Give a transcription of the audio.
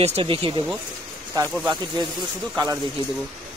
ড্রেসটা দেখিয়ে দেবো, তারপর বাকি ড্রেসগুলো শুধু কালার দেখিয়ে দেবো।